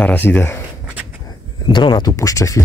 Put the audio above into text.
Zaraz idę. Drona tu puszczę chwilę.